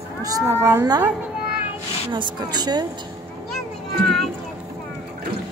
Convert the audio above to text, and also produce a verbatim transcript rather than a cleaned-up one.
Пошла волна. Нас качает.